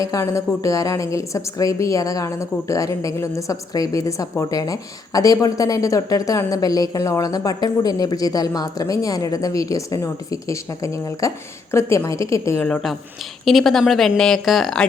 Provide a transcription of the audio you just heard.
കാണുന്ന കൂട്ടുകാരാണെങ്കിൽ, സബ്സ്ക്രൈബ് ചെയ്യാതെ കാണുന്ന കൂട്ടുകാരുണ്ടെങ്കിൽ ഒന്ന് സബ്സ്ക്രൈബ് ചെയ്ത് സപ്പോർട്ട് ചെയ്യണേ. അതേപോലെ തന്നെ എന്റെ തൊട്ടടുത്ത് കാണുന്ന ബെല്ലൈക്കണിൽ ഓളെന്ന ബട്ടൺ കൂടി എനേബിൾ ചെയ്താൽ മാത്രമേ ഞാനിടുന്ന വീഡിയോസിന്റെ നോട്ടിഫിക്കേഷനൊക്കെ നിങ്ങൾക്ക് കൃത്യമായിട്ട് കിട്ടുകയുള്ളൂ കേട്ടോ. ഇനിയിപ്പോൾ നമ്മൾ വെണ്ണയൊക്കെ